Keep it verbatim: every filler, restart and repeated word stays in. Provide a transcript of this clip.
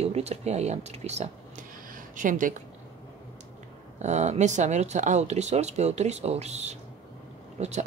წრფი აი ამ წრფისა. შემდეგ მესამე, როცა ა უდრის ორს, ბ უდრის ორს. როცა.